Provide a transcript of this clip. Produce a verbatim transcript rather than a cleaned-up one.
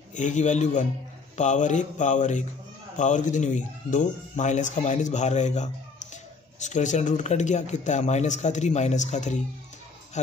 ए की value one, power एक, power एक, पावर कितनी हुई दो, माइनस का माइनस बाहर रहेगा, स्क्वायर से रूट कट गया, कितना है माइनस का थ्री, माइनस का थ्री।